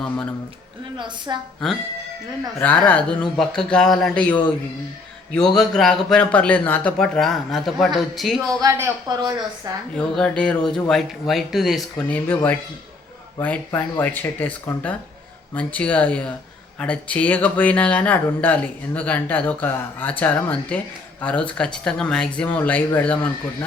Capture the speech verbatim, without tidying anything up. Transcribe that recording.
మనము. నేను వస్తా. ఆ? నేను వస్తా. రారా అది నువ్వు బక్కకు కావాలంటే యో యోగాకు రాకపోయినా పర్లేదు, నాతో పాటు రా. నాతో పాటు వచ్చి యోగా డే ఒక్క రోజు వస్తా. యోగా డే రోజు వైట్ వైట్ వేసుకో. నేను B white white pant white shirt వేసుకుంటా మంచిగా. ఆడ చేయకపోయినా కానీ ఆడ ఉండాలి, ఎందుకంటే అదొక ఆచారం అంతే. ఆ రోజు ఖచ్చితంగా మ్యాక్సిమం లైవ్ పెడదాం అనుకుంటున్నా.